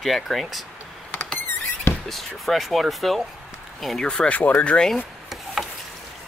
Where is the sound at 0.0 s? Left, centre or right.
Centre.